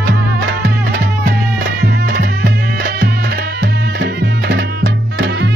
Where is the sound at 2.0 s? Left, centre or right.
Right.